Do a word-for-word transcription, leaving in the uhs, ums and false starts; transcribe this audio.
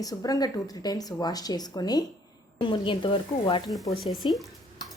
శుభ్రంగా two three times wash చేసుకొని మునిగేంత వరకు వాటర్ని పోసేసి.